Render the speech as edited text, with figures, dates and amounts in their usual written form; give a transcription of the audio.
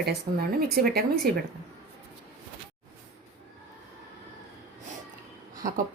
పెట్టేసుకుందామండి. Mixie పెట్టాక mixie పెడతాం. ఆ కప్పు.